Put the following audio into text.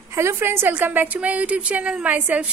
Hello friends, welcome back to my YouTube channel. Myself.